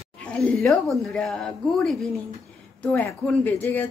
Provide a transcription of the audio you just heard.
Hello বন্ধুরা, good evening. তো এখন বেজে গেছে।